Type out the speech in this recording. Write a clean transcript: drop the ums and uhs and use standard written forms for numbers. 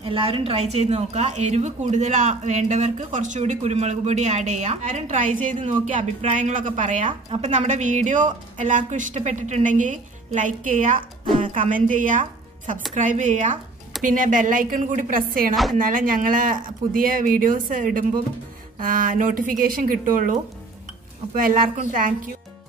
എല്ലാവരും ട്രൈ ചെയ്ത് നോക്കുക. എരിവ് കൂടുതൽ വേണ്ടവർക്ക് കുറച്ചുകൂടി കുരുമുളക് പൊടി ആഡ് ചെയ്യാം. എല്ലാവരും ട്രൈ ചെയ്ത് നോക്കി അഭിപ്രായങ്ങളൊക്കെ പറയാം. അപ്പം നമ്മുടെ വീഡിയോ എല്ലാവർക്കും ഇഷ്ടപ്പെട്ടിട്ടുണ്ടെങ്കിൽ ലൈക്ക് ചെയ്യുക, കമൻറ്റ് ചെയ്യുക, സബ്സ്ക്രൈബ് ചെയ്യുക. പിന്നെ ബെല്ലൈക്കൺ കൂടി പ്രസ് ചെയ്യണം, എന്നാലേ ഞങ്ങൾ പുതിയ വീഡിയോസ് ഇടുമ്പം നോട്ടിഫിക്കേഷൻ കിട്ടുള്ളൂ. അപ്പോൾ എല്ലാവർക്കും thank you.